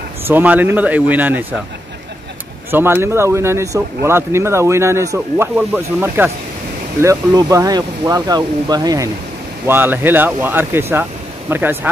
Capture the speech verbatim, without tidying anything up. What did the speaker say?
Soomaalinimada ay weynaanaysaa, soomaalinimadaa weynaanayso, walaaltinimadaa weynaanayso. Wax walba isla markaas loo baahan yahay, qof walaalkaaga uu baahan yahayna waa la helaa, waa arkaysaa. Marka.